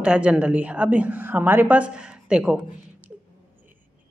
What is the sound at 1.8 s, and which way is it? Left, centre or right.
Speech, centre.